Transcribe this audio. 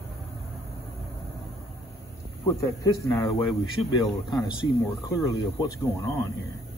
Put that piston out of the way, we should be able to kind of see more clearly of what's going on here.